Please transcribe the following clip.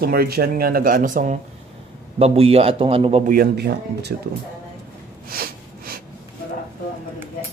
Customer dyan nga nagaano sang babuya atong ano babuyan diha. Ito.